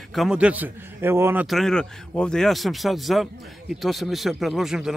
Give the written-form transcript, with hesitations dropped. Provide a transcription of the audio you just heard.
Kamo dece? Evo ona trenira ovde, ja sam sad za, i to sam mislio da predložim da